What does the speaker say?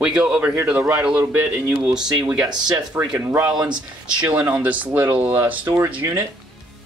We go over here to the right a little bit, and you will see we got Seth freaking Rollins chilling on this little storage unit.